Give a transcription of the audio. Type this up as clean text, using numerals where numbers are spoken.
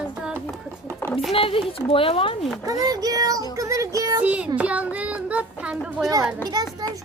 Daha büyük atayım. Bizim evde hiç boya var mıydı? Color girl, color girl. Camlarında pembe boya vardı. Biraz daha.